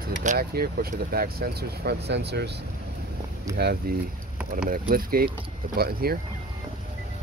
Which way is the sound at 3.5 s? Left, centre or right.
Centre.